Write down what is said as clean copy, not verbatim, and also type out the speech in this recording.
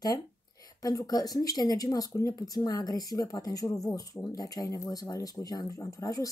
Pentru că sunt niște energii masculine puțin mai agresive, poate în jurul vostru, de aceea e nevoie să vă alegeți cu anturajul.